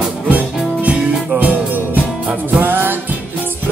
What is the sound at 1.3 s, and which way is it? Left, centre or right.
Music, right.